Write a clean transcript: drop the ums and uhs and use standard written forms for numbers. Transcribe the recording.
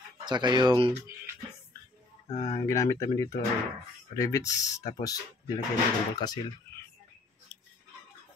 Tsaka yung ginamit namin dito ay rivets, tapos nilagay namin ng Vulcaseal.